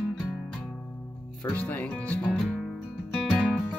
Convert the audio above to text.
First thing this morning.